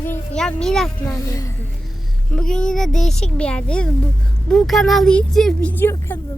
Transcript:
Ya Milas neredesin? Bugün yine değişik bir yerdeyiz. Bu kanal iyice video kanalı.